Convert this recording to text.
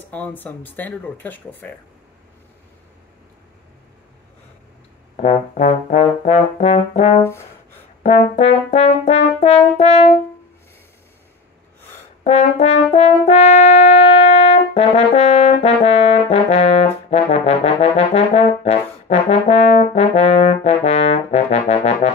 On some standard orchestral fare.